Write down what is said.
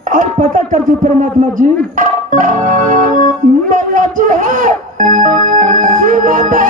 और पता कर दू परमात्मा जी, मैया जी है।